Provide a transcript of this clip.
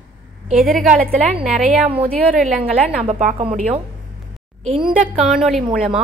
எதிர்காலத்தில் நிறையா முதியோர் இல்லங்களை நம்ம பார்க்க முடியும். இந்த காணொளி மூலமாக.